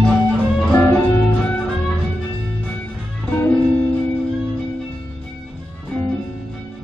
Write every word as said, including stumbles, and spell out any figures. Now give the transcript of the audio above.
(no speech)